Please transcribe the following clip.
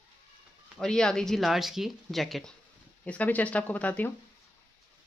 और ये आ गई जी लार्ज की जैकेट। इसका भी चेस्ट आपको बताती हूँ।